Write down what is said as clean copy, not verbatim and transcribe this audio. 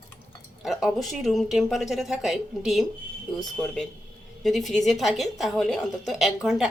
আর অবশ্যই রুম টেম্পারেচারে থাকায় ডিম ইউজ করবেন। যদি ফ্রিজে থাকে তাহলে অন্তত 1 ঘন্টা।